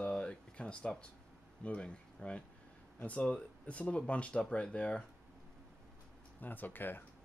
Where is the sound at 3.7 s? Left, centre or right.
Left.